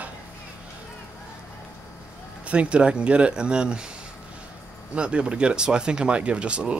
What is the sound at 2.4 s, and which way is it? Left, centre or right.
Speech, centre.